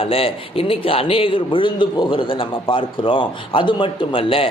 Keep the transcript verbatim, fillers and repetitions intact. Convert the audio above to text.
இன்னைக்கு அநேகர் விழுந்து போகிறத நம்ம பார்க்கிறோம். அது மட்டுமல்ல.